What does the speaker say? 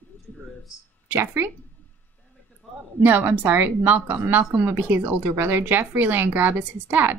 Jeffrey? No, I'm sorry, Malcolm. Malcolm would be his older brother. Jeffrey Landgraab is his dad.